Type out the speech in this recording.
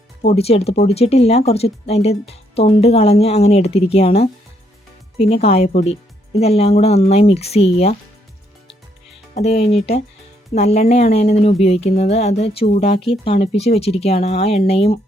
പൊടിച്ചെടുത്ത്, പൊടിച്ചിട്ടില്ല, കുറച്ച് അതിന്റെ തൊണ്ട് കളഞ്ഞ് അങ്ങനെ എടുത്തിരിക്കുകയാണ്. പിന്നെ കായപ്പൊടി, ഇതെല്ലാം കൂടെ നന്നായി മിക്സ് ചെയ്യുക. അത് കഴിഞ്ഞിട്ട് നല്ലെണ്ണയാണ് ഞാനിതിന് ഉപയോഗിക്കുന്നത്. അത് ചൂടാക്കി തണുപ്പിച്ച് വെച്ചിരിക്കുകയാണ്. ആ എണ്ണയും.